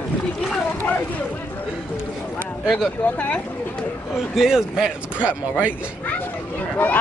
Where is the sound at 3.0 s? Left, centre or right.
Left.